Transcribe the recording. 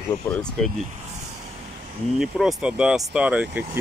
Уже происходить. Не просто, да, старые какие.